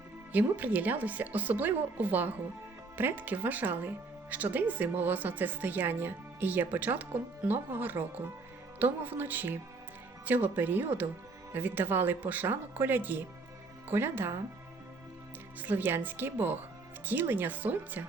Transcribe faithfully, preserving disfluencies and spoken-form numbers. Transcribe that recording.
Йому приділялося особливу увагу. Предки вважали, що день зимового сонцестояння і є початком нового року, тому вночі цього періоду віддавали пошану коляді. Коляда – слов'янський бог, втілення сонця.